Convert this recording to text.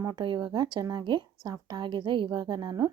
Tomato ಇವಾಗ ಚೆನ್ನಾಗಿ soft ಆಗಿದೆ. ಇವಾಗ ನಾನು